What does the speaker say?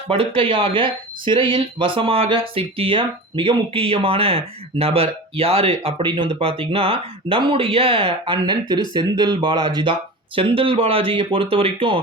படுக்கையாக சிறையில் வசமாக சிக்கிய மிக முக்கியமான நபர் யாரு அப்படின்னு வந்து பார்த்தீங்கன்னா நம்முடைய அண்ணன் திரு செந்தில் பாலாஜி தான். செந்தில் பாலாஜியை பொறுத்த வரைக்கும்.